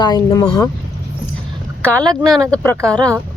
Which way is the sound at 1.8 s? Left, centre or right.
Centre.